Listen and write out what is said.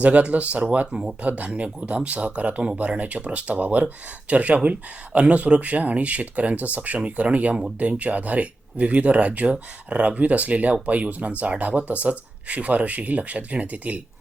जगातलं सर्वात मोठं धान्य गोदाम सहकारातून उभारण्याच्या प्रस्तावावर चर्चा होईल. अन्न सुरक्षा आणि शेतकऱ्यांचं सक्षमीकरण या मुद्द्यांच्या आधारे विविध राज्य राबवित असलेल्या उपाययोजनांचा आढावा तसंच शिफारशीही लक्षात घेण्यात येतील.